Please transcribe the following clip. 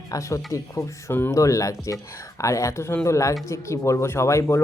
আর সত্যি খুব সুন্দর লাগছে, আর এত সুন্দর লাগছে কি বলবো, সবাই বললো।